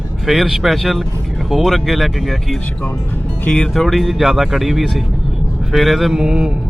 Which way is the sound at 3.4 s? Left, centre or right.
Centre.